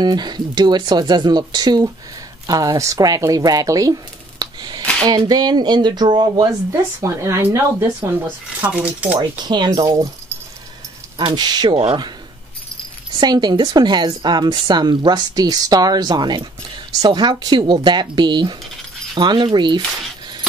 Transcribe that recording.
Do it so it doesn't look too scraggly raggly. And then in the drawer was this one, and I know this one was probably for a candle, I'm sure. Same thing, this one has some rusty stars on it. So how cute will that be on the wreath?